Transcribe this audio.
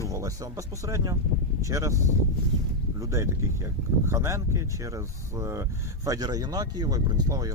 Безпосередньо через людей, таких як Ханенки, через Федіра Єнакієва і Броніслава.